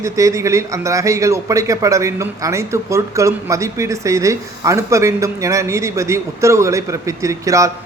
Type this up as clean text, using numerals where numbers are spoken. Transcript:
தேதிகளில் அந்த நகைகள் ஒப்படைக்கப்பட வேண்டும். அனைத்து பொருட்களும் மதிப்பீடு செய்து அனுப்ப வேண்டும் என நீதிபதி உத்தரவுகளை பிறப்பித்திருக்கிறார்.